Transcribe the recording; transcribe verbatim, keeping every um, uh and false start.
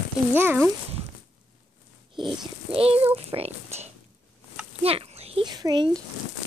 And now, he's a little friend. Now, his friend.